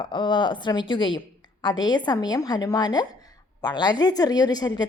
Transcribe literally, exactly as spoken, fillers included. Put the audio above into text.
ശ്രമിക്കുകയും അതേസമയം ഹനുമാന് വളരെ ചെറിയൊരു ശരീര.